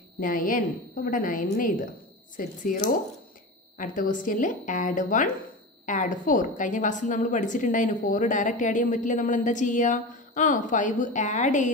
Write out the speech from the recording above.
9. അപ്പോൾ ഇവിടെ 9 എഴുതുക. സെറ്റ് 0. അടുത്ത ക്വസ്റ്റ്യനിൽ ആഡ് 1 ആഡ് 4. കഴിഞ്ഞ ക്ലാസ്സിൽ നമ്മൾ പഠിച്ചിട്ടുണ്ടായിരുന്നു 4 ഡയറക്റ്റ് ആഡ് ചെയ്യാൻ പറ്റില്ല. നമ്മൾ എന്താ ചെയ്യുക? 5 ആഡ്.